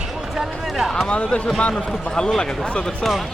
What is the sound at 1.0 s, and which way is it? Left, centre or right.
Speech, left.